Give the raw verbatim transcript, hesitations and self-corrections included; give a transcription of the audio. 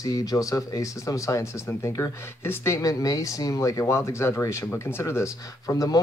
Joseph, a system scientist and thinker. His statement may seem like a wild exaggeration, but consider this. From the moment